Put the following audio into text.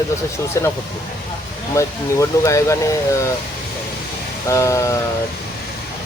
जसं शिवसेना फुटली, मग निवडणूक आयोगाने.